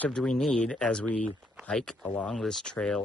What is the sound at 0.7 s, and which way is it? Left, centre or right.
Speech, centre.